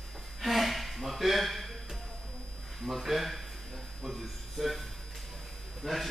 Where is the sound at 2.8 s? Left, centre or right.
Centre.